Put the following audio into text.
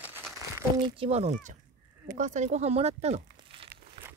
こんにちは、ロンちゃん。お母さんにご飯もらったの？